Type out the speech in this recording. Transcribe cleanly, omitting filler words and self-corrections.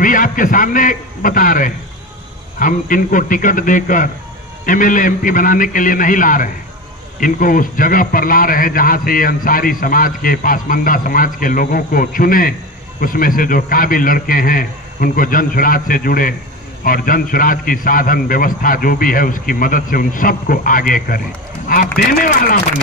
अभी आपके सामने बता रहे हैं, हम इनको टिकट देकर एमएलए एमपी बनाने के लिए नहीं ला रहे हैं, इनको उस जगह पर ला रहे हैं जहां से ये अंसारी समाज के, पासमंदा समाज के लोगों को चुने, उसमें से जो काबिल लड़के हैं उनको जन सुराज से जुड़े और जन सुराज की साधन व्यवस्था जो भी है उसकी मदद से उन सबको आगे करें। आप देने वाला बनिए।